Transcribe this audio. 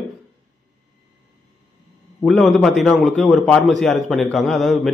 உள்ளே வந்து பார்த்தீங்கன்னா உங்களுக்கு ஒரு ஃபார்மசி அரேஞ்ச் பண்ணியிருக்காங்க. அதாவது.